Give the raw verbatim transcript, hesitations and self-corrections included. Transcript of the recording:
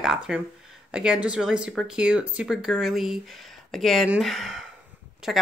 Bathroom. Again, just really super cute, super girly. Again, check out.